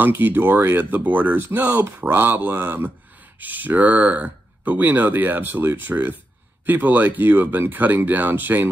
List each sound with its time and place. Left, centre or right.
0.0 s speech: right